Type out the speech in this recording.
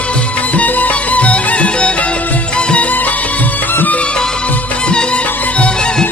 (no speech)